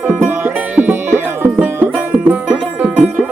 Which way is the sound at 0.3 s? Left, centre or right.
Right.